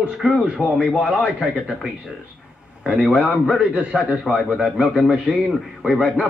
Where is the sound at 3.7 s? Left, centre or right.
Right.